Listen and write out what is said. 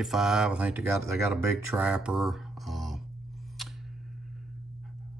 I think they got a big trapper.